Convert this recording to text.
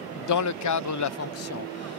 Dans le cadre de la fonction.